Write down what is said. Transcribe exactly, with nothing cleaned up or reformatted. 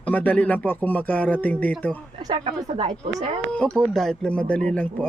Madali lang po ako makarating dito. Sir, ka po sa diet po, sir? Opo, dahil lang madali lang po.